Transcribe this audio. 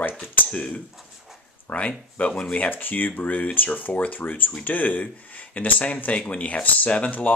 Write the 2, right? But when we have cube roots or fourth roots, we do. And the same thing when you have seventh law.